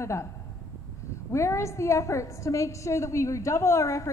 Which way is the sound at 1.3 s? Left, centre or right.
Left.